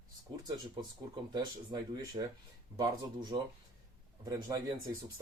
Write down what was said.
W skórce czy pod skórką też znajduje się bardzo dużo, wręcz najwięcej substancji.